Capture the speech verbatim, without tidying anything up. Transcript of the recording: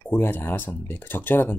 고려하지 않았었는데 그 적절하던.